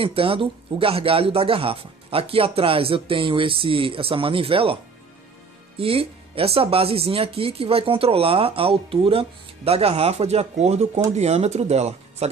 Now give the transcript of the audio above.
Aumentando o gargalho da garrafa. Aqui atrás eu tenho essa manivela, ó, e essa basezinha aqui que vai controlar a altura da garrafa de acordo com o diâmetro dela.